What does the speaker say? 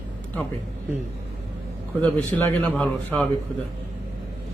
কাঁপে। হুম। ক্ষুধা বেশি লাগে না ভালো, স্বাভাবিক ক্ষুধা?